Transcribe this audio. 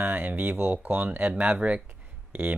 En vivo con Ed Maverick y